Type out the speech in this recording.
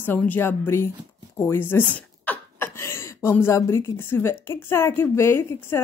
De abrir coisas. Vamos abrir o que será que veio, o que será